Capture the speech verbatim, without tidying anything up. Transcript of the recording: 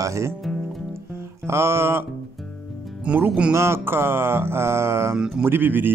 Muri ugu mwaka, muri bibiri.